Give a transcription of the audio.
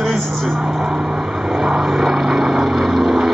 Ministry.